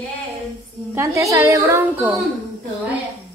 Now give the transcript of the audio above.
Cante esa de Bronco.